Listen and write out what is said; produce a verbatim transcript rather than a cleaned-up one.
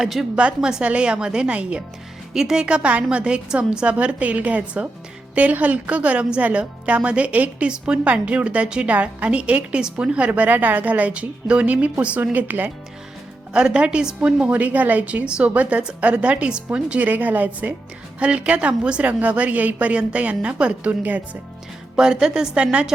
अजिबात मसाले यामध्ये नाही आहे. इथे एका पॅनमध्ये एक चमचाभर तेल घ्यायचं. तेल हलकं गरम झालं, त्यामध्ये एक टीस्पून पांढरी उडदाची डाळ आणि एक टीस्पून हरभरा डाळ घालायची. दोन्ही मी पुसून घेतलाय. अर्धा टीस्पून मोहरी घालायची, सोबतच अर्धा टीस्पून जिरे घालायचे. हलक्या तांबूस रंगावर येईपर्यंत यांना परतून घ्यायचे. परतत असताना.